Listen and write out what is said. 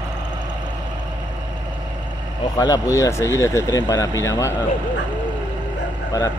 Ojalá pudiera seguir este tren para Pinamar, para.